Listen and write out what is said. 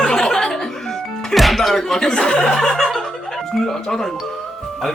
해외 안 나갈 것 같아. 무슨 일? 아, 짜다 이거.